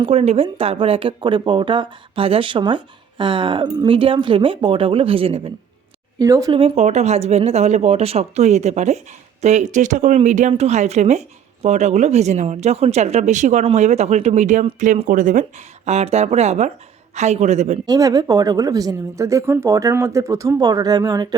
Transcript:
করে নেবেন। তারপর এক এক করে পরোটা ভাজার সময় মিডিয়াম ফ্লেমে পরোটাগুলো ভেজে নেবেন। লো ফ্লেমে পরোটা ভাজবেন না, তাহলে পরোটা শক্ত হয়ে যেতে পারে। তো চেষ্টা করবেন medium to high ফ্লেমে পরোটাগুলো ভেজে নেওয়ার। যখন চালটা বেশি গরম হয়ে যাবে তখন একটু মিডিয়াম ফ্লেম করে দেবেন, আর তারপরে আবার হাই করে দেবেন। এইভাবে পরোটাগুলো ভেজে নেবেন। তো দেখুন, পরোটার মধ্যে প্রথম পরোটাটা আমি অনেকটা